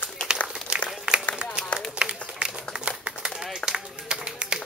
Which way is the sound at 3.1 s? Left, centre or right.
Right.